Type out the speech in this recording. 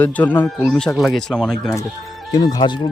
জন্য আমি কলমি শাক লাগিয়েছিলাম অনেকদিন আগে, কিন্তু ঘাসগুলো।